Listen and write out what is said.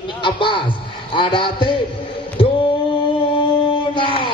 Emas, ada tim Dona.